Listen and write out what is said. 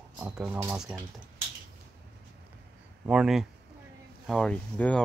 A que venga más gente. Morning. How are you? Good.